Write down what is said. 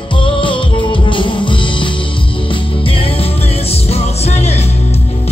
Oh, in this world, sing it.